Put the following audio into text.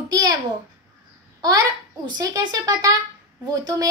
है वो। और उसे कैसे पता? वो तो।